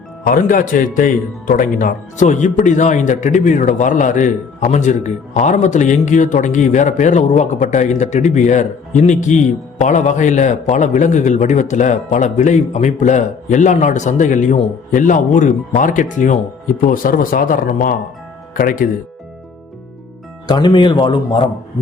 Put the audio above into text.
அருங்காட்சியகத்தை தொடங்கினார். ஸோ இப்படி தான் இந்த டெடிபியரோட வரலாறு அமைஞ்சிருக்கு. ஆரம்பத்தில் எங்கேயோ தொடங்கி வேற பேர்ல உருவாக்கப்பட்ட இந்த டெடிபியர் இன்னைக்கு பல வகையில, பல விலங்குகள் வடிவத்துல, பல விலை அமைப்புல எல்லா நாடு சந்தைகள்லையும் எல்லா ஊரு மார்க்கெட்லயும் இப்போ சர்வ சாதாரணமா கிடைக்குது. தனிமையில் வாழும் மரம்.